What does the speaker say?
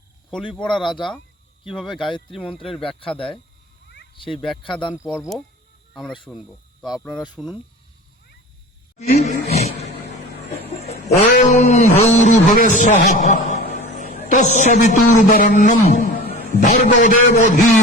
ফলিপড়া রাজা কিভাবে গায়ত্রী মন্ত্রের ব্যাখ্যা দেয়, সেই ব্যাখ্যাদান পর্ব আমরা শুনব। তো আপনারা শুনুন। ওম ভূর্ভুবঃ স্বঃ তস্য বিতুর্বরেণ্যম ভর্গো দেবো।